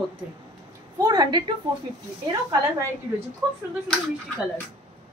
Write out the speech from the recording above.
মধ্যে 400 to 450। এরও colour variety রয়েছে, খুব সুন্দর সুন্দর মিষ্টি কালার।